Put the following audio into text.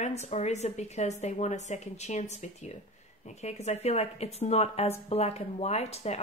Or is it because they want a second chance with you? Okay, because I feel like it's not as black and white. There